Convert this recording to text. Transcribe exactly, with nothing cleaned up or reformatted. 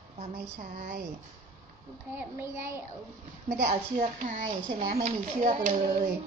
ว่าไม่ใช่ แพะไม่ได้เอา ไม่ได้เอาเชือกให้ใช่ไหมไม่มีเชือกเลย